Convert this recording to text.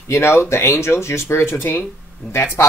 You know, the angels, your spiritual team. That's